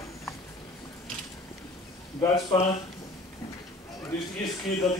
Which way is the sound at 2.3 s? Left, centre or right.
Centre.